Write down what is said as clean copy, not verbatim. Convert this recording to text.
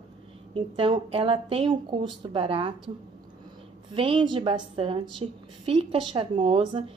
Então, ela tem um custo barato, vende bastante, fica charmosa.